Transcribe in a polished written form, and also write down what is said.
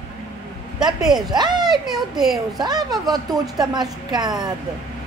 Dá beijo. Ai, meu Deus. Ah, a vovó Tuti tá machucada.